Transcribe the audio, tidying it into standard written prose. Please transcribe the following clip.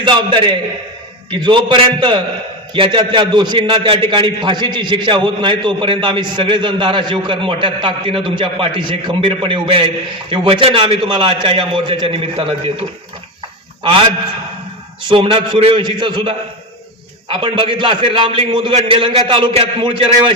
जबाबदारी आहे की जोपर्यंत याच्यातल्या दोषींना त्या ठिकाणी फाशीची शिक्षा होत नाही, तोपर्यंत आम्ही सगळेजण धाराशिवकर मोठ्या ताकदीनं तुमच्या पाठीशी खंबीरपणे उभे आहेत, हे वचन आम्ही तुम्हाला आजच्या या मोर्चाच्या निमित्तानं देतो. आज सोमनाथ सूर्यवंशीचं सुद्धा आपण बघितलं असेल, रामलिंग मुदगड, निलंगा तालुक्यात मूळचे रहिवासी.